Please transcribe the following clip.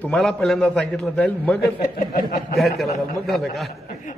तुम्हाला पहिल्यांदा सांगितलं जाईल, मगच जाहीर केला जाईल. मग झालं का?